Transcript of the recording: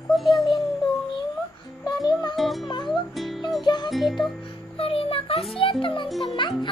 Aku dilindungimu dari makhluk-makhluk yang jahat itu. Terima kasih ya teman-teman.